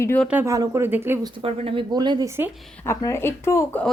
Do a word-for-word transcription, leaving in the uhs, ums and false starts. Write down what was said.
ভিডিওটা ভালো করে দেখলেই বুঝতে পারবেন, আমি বলে দিছি। আপনারা একটু।